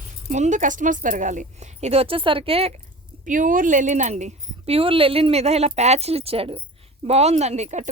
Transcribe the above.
ముందు కస్టమర్స్ పెరగాలి. ఇది వచ్చేసరికి ప్యూర్ లెలిన్ అండి. ప్యూర్ లెలిన్ మీద ఇలా ప్యాచ్లు ఇచ్చాడు. బాగుందండి.